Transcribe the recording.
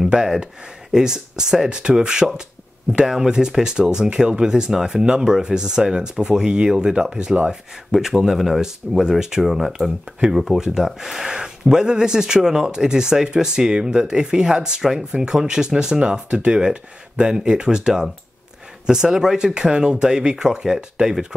Bed, is said to have shot down with his pistols and killed with his knife a number of his assailants before he yielded up his life, which we'll never know whether it's true or not and who reported that. Whether this is true or not, it is safe to assume that if he had strength and consciousness enough to do it, then it was done. The celebrated Colonel Davy Crockett,